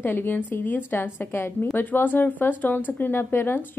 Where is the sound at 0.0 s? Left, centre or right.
Left.